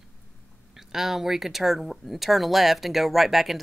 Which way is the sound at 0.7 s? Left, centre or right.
Centre.